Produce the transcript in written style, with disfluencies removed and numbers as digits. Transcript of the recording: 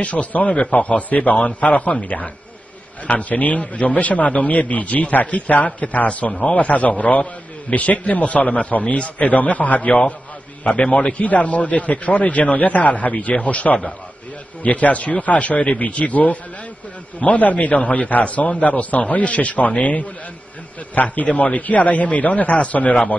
استان به پاخواسته به آن فراخوان می‌دهند. همچنین جنبش مردمی بیجی تاکید کرد که تحصن‌ها و تظاهرات به شکل مسالمت‌آمیز ادامه خواهد یافت و به مالکی در مورد تکرار جنایت الحویجه هشدار داد. یکی از شیوخ عشایر بیجی گفت: ما در میدانهای تحصن در استانهای ششگانه تهدید مالکی علیه میدان تحصن رمادی.